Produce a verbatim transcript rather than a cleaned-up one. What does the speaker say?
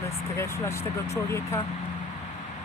Skreślać tego człowieka.